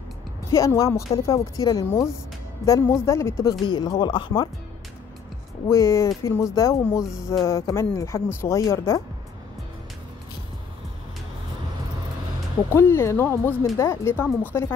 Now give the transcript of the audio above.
في أنواع مختلفة وكتيره للموز. ده الموز ده اللي بيتطبخ بيه اللي هو الأحمر، وفي الموز ده وموز كمان الحجم الصغير ده. وكل نوع موز من ده ليه طعم مختلف.